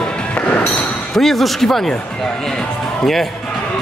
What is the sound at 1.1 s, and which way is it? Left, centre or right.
Speech, centre.